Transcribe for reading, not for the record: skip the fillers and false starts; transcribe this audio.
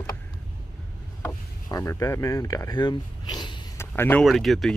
Armored Batman, got him. I know where to get the